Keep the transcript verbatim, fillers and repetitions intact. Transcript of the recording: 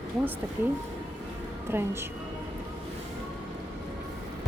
Ось такий тренч.